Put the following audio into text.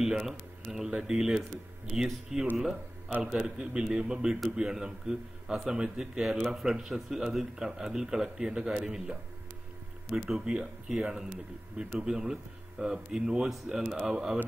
ബില്ലാണ് നിങ്ങളുടെ dealers GST ഉള്ള ആൾക്കാർക്ക് ബില്ല് ചെയ്യുമ്പോൾ B2B ആണ്. നമുക്ക് ആ സമയത്ത് കേരള ഫ്ലഡ് സെസ് അതിൽ കളക്ട് ചെയ്യേണ്ട കാര്യമില്ല. B2B ചെയ്യുകയാണെന്നുണ്ടെങ്കിൽ B2B നമ്മൾ ഇൻവോയ്സ് അവർ.